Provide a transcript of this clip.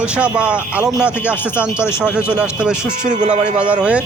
বা আলমডাঙ্গা থেকে আসতে চান তাহলে সরাসরি চলে আসতে হবে সুরসুরি গোলাবাড়ি বাজার হয়ে।